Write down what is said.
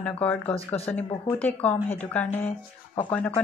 নগৰত গছ গছনি বহুতেই কম, সেইটো কাৰণে অকণ অকণ।